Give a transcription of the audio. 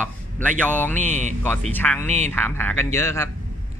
ระยองนี่เกาะสีชังนี่ถามหากันเยอะครับ